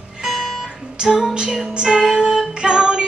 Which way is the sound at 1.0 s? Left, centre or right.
Centre.